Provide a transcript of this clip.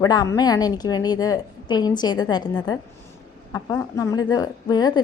ഇവിടെ അമ്മയാണ് എനിക്ക് വേണ്ടി ഇത് ക്ലീൻ ചെയ്ത് തരുന്നത്. അപ്പോൾ നമ്മളിത്.